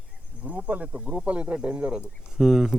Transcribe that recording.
ಗ್ರೂಪಲ್ಲಿತ್ತು, ಗ್ರೂಪಲ್ಲಿ ಇದ್ರೆ ಡೇಂಜರ್ ಅದು. ಹ್ಞೂ.